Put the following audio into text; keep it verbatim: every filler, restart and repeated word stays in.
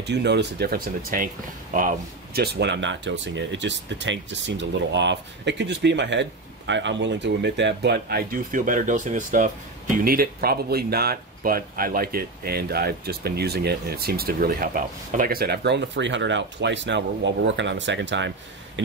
Do notice a difference in the tank um, just when I'm not dosing it. It just, the tank just seems a little off. It could just be in my head. I, I'm willing to admit that, but I do feel better dosing this stuff. Do you need it? Probably not, but I like it, and I've just been using it, and it seems to really help out. But like I said, I've grown the three hundred out twice now while we're working on the second time. And